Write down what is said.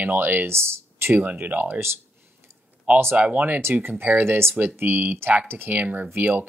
Channel is $200. Also, I wanted to compare this with the Tactacam Reveal